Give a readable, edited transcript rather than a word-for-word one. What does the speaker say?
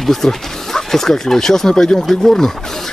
Быстро соскакивает. Сейчас мы пойдем к Леггорну.